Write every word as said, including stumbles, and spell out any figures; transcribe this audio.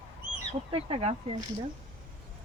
প্রত্যেকটা গাছে একই না।